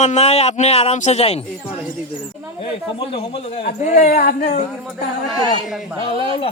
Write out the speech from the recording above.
নাই, আপনি আরামসে যাইন।